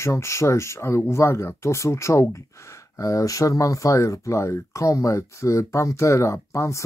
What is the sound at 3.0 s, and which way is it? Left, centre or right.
Speech, left.